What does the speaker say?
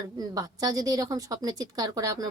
বাচ্চা যদি এরকম স্বপ্নে চিৎকার করে আপনার।